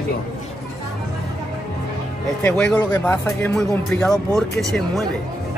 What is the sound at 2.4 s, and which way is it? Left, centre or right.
Speech, centre.